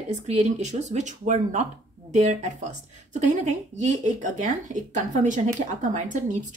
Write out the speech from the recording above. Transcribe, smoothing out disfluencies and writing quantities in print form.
Is creating issues which were not there at first. So कहीं ना कहीं ये एक अगेन एक कंफर्मेशन है कि आपका माइंडसेट नीड्स।